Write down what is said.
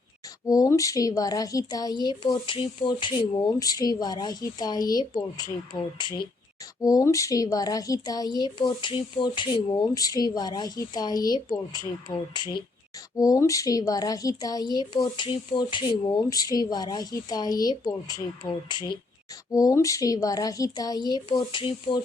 ஓம் ஸ்ரீ வராகி தாயே போற்றி போற்றி. ஓம் ஸ்ரீ வராகி தாயே போற்றி போற்றி. ஓம் ஸ்ரீ வராகி தாயே போற்றி போற்றி. ஓம் ஸ்ரீ வராகி தாயே போற்றி போற்றி. ஓம் ஸ்ரீ வராகி தாயே போற்றி போற்றி. ஓம் ஸ்ரீ வராகி தாயே போற்றி போற்றி. ஓம் ஸ்ரீ வராகி தாயே போற்றி.